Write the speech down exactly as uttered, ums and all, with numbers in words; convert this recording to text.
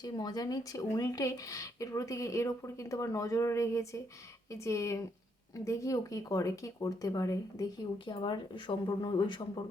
মজা নিচ্ছে, উল্টে এর প্রতি এর ওপর কিন্তু আবার নজরও রেখেছে যে দেখি ও কী করে, কী করতে পারে, দেখি ও কি আবার সম্পূর্ণ ওই সম্পর্ক।